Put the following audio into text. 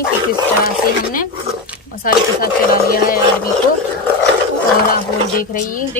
कि किस तरह से हमने मसाले के साथ चला लिया है अरबी को। और आप लोग देख रही है।